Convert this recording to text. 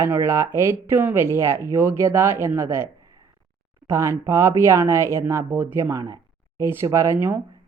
ഏറ്റവും വലിയ യോഗ്യത എന്നത് താൻ പാപിയാണ് എന്ന ബോധ്യമാണ്. യേശു പറഞ്ഞു.